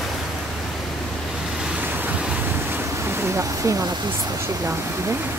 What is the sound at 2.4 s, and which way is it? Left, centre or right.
Waves, right.